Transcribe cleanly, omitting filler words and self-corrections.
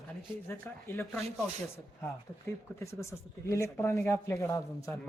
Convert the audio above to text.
आणि ते जर का इलेक्ट्रॉनिक पावती असेल तर ते त्याचं कसं असतं ते? इलेक्ट्रॉनिक आपल्याकडे अजून चालू.